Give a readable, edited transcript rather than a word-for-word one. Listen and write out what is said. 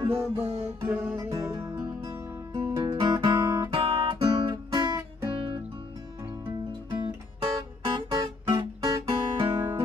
Hamaca.